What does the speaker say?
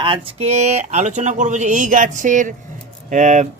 আজকে আলোচনা করব যে এই গাছের।